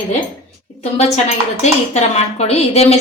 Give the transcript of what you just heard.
ಇದೆ, ತುಂಬ ಚೆನ್ನಾಗಿರುತ್ತೆ. ಈ ಥರ ಮಾಡ್ಕೊಳ್ಳಿ. ಇದೇ ಮೇಲೆ.